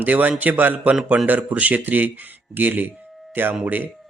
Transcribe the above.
नामदेवांचे बालपण पंढरपूर क्षेत्री गेले, त्यामुळे.